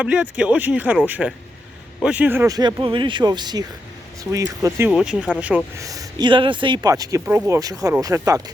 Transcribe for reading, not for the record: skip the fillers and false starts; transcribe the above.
Таблетки очень хорошие. Очень хорошие. Я повилічував всіх своїх котів, очень хорошо. І навіть з цієї пачки пробував, що хороше. Так.